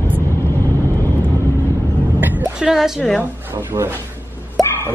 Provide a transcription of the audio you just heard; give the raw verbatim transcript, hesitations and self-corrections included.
출연하실래요? 아, 좋아요.